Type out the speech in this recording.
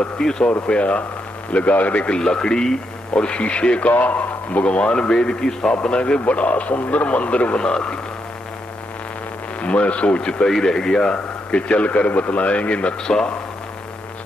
3200 रुपया लगाकर एक लकड़ी और शीशे का भगवान वेद की स्थापना के बड़ा सुंदर मंदिर बना दिया। मैं सोचता ही रह गया कि चल कर बतलाएंगे नक्शा।